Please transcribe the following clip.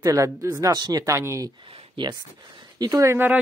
Tyle, znacznie taniej jest. I tutaj na razie.